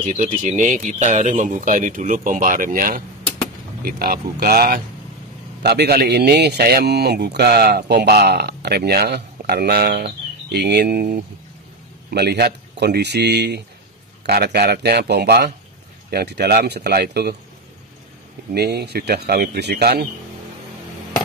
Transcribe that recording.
Itu di sini kita harus membuka ini dulu pompa remnya. Kita buka. Tapi kali ini saya membuka pompa remnya karena ingin melihat kondisi karet-karetnya pompa yang di dalam. Setelah itu ini sudah kami bersihkan.